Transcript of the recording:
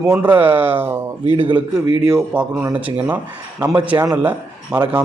போன்ற வீடுகளுக்கு வீடியோ பார்க்கணும்னு நினச்சிங்கன்னா நம்ம சேனலை மறக்காமல்.